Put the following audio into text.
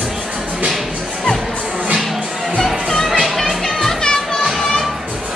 It's so ridiculous, I love it!